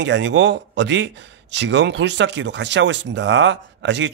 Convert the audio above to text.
게 아니고 어디? 지금 굴삭기도 같이 하고 있습니다. 아시겠죠?